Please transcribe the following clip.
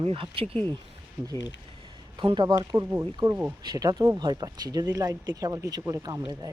আমি ভাবছি কি যে ফোনটা বার করবো, ই করবো, সেটাতেও ভয় পাচ্ছি, যদি লাইট দেখে আবার কিছু করে কামড়ে দেয়।